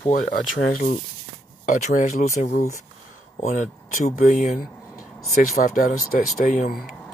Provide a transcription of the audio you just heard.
A translucent roof on a 2,065,000 stadium.